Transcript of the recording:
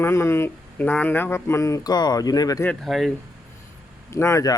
นั้นมันนานแล้วครับ มันก็อยู่ในประเทศไทย น่าจะ